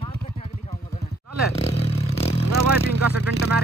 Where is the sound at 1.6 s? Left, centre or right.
Centre.